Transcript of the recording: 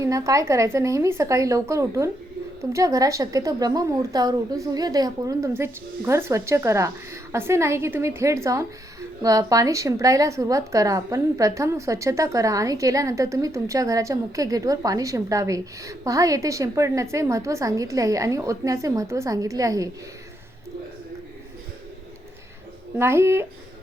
काय करायचं? नेहमी सकाळी लवकर उठून तुमच्या घरात शक्यतो ब्रह्ममुहूर्तावर उठून सूर्योदयापूर्वी तुमचे घर स्वच्छ करा. असे नाही की तुम्ही थेट जाऊन पाणी शिंपडायला सुरुवात करा, पण प्रथम स्वच्छता करा आणि केल्यानंतर तुम्ही तुमच्या घराच्या मुख्य गेटवर पाणी शिंपडावे. पहा, येथे शिंपडण्याचे महत्त्व सांगितले आहे आणि ओतण्याचे महत्त्व सांगितले आहे. नाही.